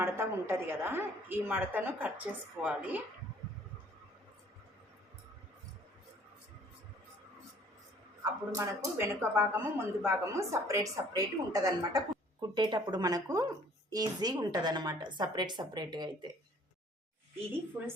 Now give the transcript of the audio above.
మడత ఉంటుంది కదా, ఈ మడతను కట్ చేసుకోవాలి. అప్పుడు మనకు వెనుక భాగము ముందు భాగము సపరేట్ సపరేట్ ఉంటుంది అనమాట. కుట్టేటప్పుడు మనకు ఈజీగా ఉంటుంది అనమాట సపరేట్ సపరేట్గా అయితే. ఇది ఫుల్.